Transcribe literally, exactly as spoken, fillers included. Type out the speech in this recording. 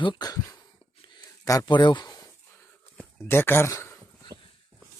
হোক, তারপরেও দেখার।